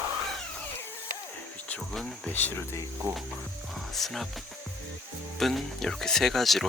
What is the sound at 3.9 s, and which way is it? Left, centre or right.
Speech, centre.